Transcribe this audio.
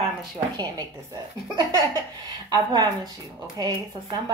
Promise you, I can't make this up. I promise you, okay? So somebody